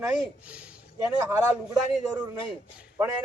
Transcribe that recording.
નહીં, એને હારા લુગડાની જરૂર નહીં, પણ એને.